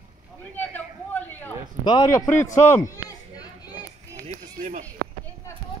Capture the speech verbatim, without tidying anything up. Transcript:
Mi ne dovolijo. Darja, prid sem! Isti, isti, isti.